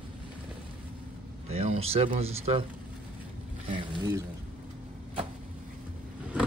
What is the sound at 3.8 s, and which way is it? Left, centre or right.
Speech, centre.